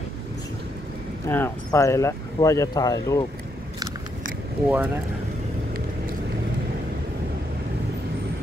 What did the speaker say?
อ้าวไปแล้วว่าจะถ่ายรูป กลัวนะ